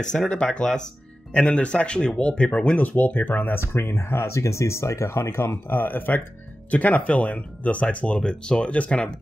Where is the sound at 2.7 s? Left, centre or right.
Left.